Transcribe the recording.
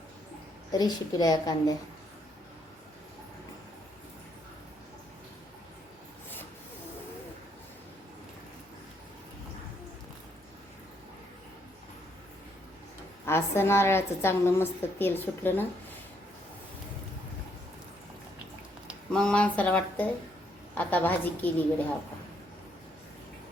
रेसिपीला एखाद्या. असं नारळाचं चांगलं मस्त तेल सुटलं ना, मग माणसाला वाटतं आता भाजी केली गडे हा का.